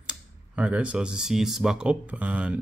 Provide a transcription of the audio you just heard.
Alright guys, so as you see, it's back up, and